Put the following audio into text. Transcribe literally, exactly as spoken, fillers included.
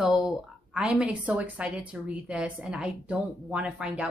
So I'm so excited to read this, and I don't want to find out.